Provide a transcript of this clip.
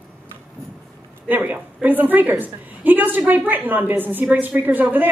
There we go. Brings them freakers. He goes to Great Britain on business. He brings freakers over there.